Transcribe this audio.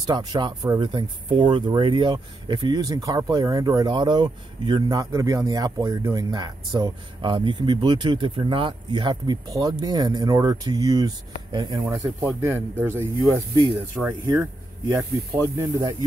Stop shop for everything for the radio. If you're using CarPlay or Android Auto, you're not going to be on the app while you're doing that. So you can be Bluetooth. If you're not, you have to be plugged in in order to use, and when I say plugged in, there's a USB that's right here. You have to be plugged into that.